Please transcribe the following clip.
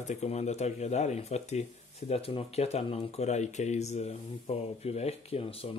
Come è andato a gradare, infatti se date un'occhiata hanno ancora i case un po' più vecchi, non sono.